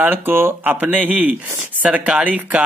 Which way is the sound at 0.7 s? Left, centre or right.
Right.